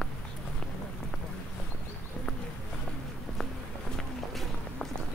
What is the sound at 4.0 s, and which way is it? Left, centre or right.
Run, centre.